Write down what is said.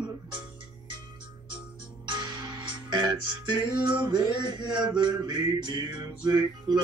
And still the heavenly music flows.